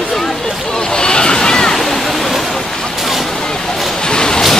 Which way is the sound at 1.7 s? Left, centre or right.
Centre.